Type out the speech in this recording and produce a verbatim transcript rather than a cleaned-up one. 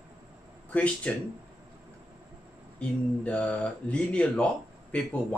Question in the linear law, paper one.